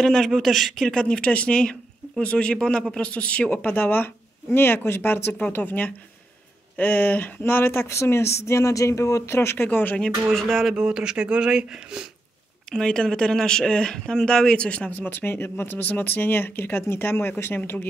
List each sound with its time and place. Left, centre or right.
0.0 s speech: centre; by 9.7 s left
9.7 s speech: left
10.3 s a sound: centre
10.8 s speech: centre
12.7 s speech: centre; by 17.8 s left